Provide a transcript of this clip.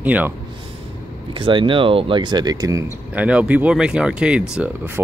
You know, because I know, like I said, it can, I know people are making arcades